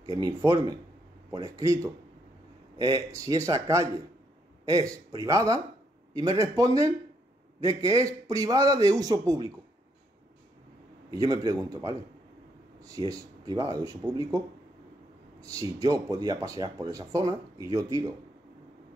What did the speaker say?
Que me informen por escrito si esa calle es privada, y me responden de que es privada de uso público. Y yo me pregunto, vale, si es privada de uso público, si yo podía pasear por esa zona y yo tiro.